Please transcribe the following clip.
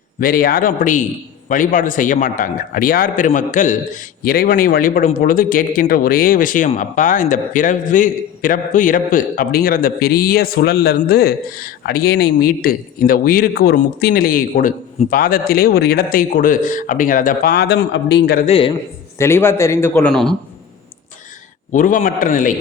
வேறு யாரும் அப்படி வழிபாடு செய்ய மாட்டாங்க. அடியார் பெருமக்கள் இறைவனை வழிபடும் பொழுது கேட்கின்ற ஒரே விஷயம், அப்பா இந்த பிறப்பு இறப்பு அப்படிங்கிற அந்த பெரிய சுழல்ல இருந்து அடியேனை மீட்டு இந்த உயிருக்கு ஒரு முக்தி நிலையை கொடு, உன் பாதத்திலே ஒரு இடத்தை கொடு அப்படிங்கிற அந்த பாதம் அப்படிங்கிறது தெளிவாக தெரிந்து கொள்ளணும். உருவமற்ற நிலை.